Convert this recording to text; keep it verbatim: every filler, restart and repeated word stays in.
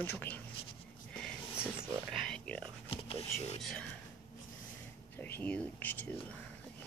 I'm joking. This is for, you know, good shoes. They're huge too.